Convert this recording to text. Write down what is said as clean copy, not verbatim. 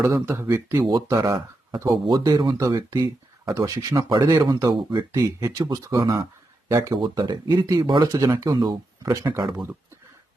ಪಡೆದಂತಹ ವ್ಯಕ್ತಿ ಓದ್ತಾರಾ ಅಥವಾ ಓದದೇ ಇರುವಂತಹ ವ್ಯಕ್ತಿ ಅಥವಾ ಶಿಕ್ಷಣ ಪಡೆದೇ ಇರುವಂತಹ ವ್ಯಕ್ತಿ ಹೆಚ್ಚು ಪುಸ್ತಕವನ್ನ ಯಾಕೆ ಓದ್ತಾರೆ? ಈ ರೀತಿ ಬಹಳಷ್ಟು ಜನಕ್ಕೆ ಒಂದು ಪ್ರಶ್ನೆ ಕಾಡಬಹುದು.